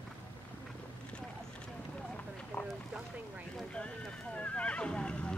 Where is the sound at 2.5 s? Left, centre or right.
Left.